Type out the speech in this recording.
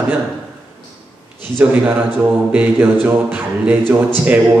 하면 기저귀 갈아줘, 먹여줘, 달래줘, 재워줘.